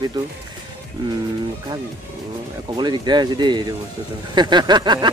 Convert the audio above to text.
এইটো কাক ক'বলৈ দিগদাৰ হৈছে দেই এইটো বস্তুটো।